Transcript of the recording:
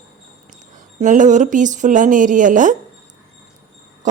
நல்ல ஒரு பீஸ்ஃபுல்லான ஏரியாவில்.